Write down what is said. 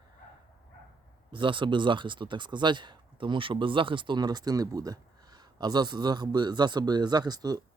Засоби захисту, так сказати, тому що без захисту вона рости не буде. А засоби захисту.